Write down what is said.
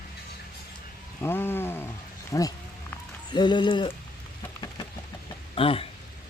อ๋อ มานี่ เร็วเร็วเร็วเร็ว อ่ะ